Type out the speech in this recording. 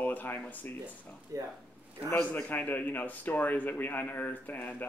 All the time with seeds. So. Yeah. And those are the kind of, you know, stories that we unearth and